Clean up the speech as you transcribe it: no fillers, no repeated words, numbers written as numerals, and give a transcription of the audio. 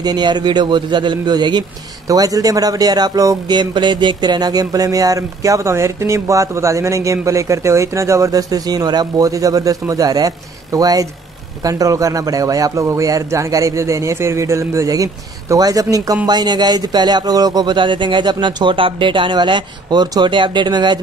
देनी यार, वीडियो बहुत ज़्यादा लंबी हो जाएगी। तो गाइस चलते हैं फटाफट यार, आप लोग गेम प्ले देखते रहना। गेम प्ले में यार क्या बताऊँ यार, इतनी बात बता दी मैंने गेम प्ले करते हुए, इतना ज़बरदस्त सीन हो रहा है, बहुत ही ज़बरदस्त मजा आ रहा है। तो गाइस कंट्रोल करना पड़ेगा भाई आप लोगों को यार, जानकारी भी तो देनी है, फिर वीडियो लंबी हो जाएगी। तो गाइस अपनी कंबाइन है गाइस, पहले आप लोगों को बता देते हैं गाइस अपना छोटा अपडेट आने वाला है, और छोटे अपडेट में गाइस।